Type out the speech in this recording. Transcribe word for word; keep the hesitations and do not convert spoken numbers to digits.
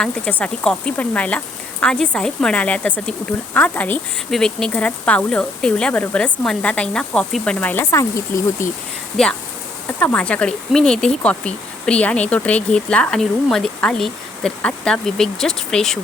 त्याच्यासाठी कॉफी बनवायला. आजीसाहेब म्हणाल्या. तसं ती उठून आत आली. विवेकने घरात पावलं ठेवल्याबरोबरच मंदाताईंना कॉफी बनवायला सांगितली होती. द्या आता माझ्याकडे, मी नेते ही कॉफी. प्रियाने तो ट्रे घेतला आणि रूममध्ये आली तर आत्ता विवेक जस्ट फ्रेश.